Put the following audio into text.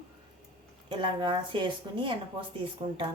ఇలాగా చేసుకుని ఎన్నపూస తీసుకుంటాను.